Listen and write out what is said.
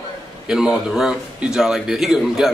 Get him off the rim. He just like that. He got